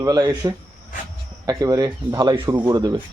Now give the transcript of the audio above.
বেলা এসে একেবারে ঢালাই শুরু করে দেবে।